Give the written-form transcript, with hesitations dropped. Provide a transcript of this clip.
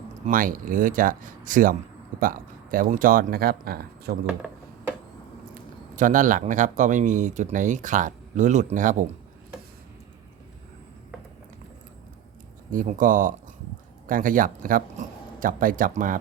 ไหม้หรือจะเสื่อมหรือเปล่า แต่วงจรนะครับชมดู จรด้านหลังนะครับ ก็ไม่มีจุดไหนขาดหรือหลุดนะครับผม นี่ผมก็ การขยับนะครับ จับไปจับมา